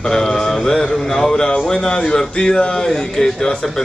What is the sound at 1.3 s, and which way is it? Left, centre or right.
Speech, centre.